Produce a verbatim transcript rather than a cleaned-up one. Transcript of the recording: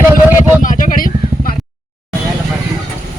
माझ्याकडे.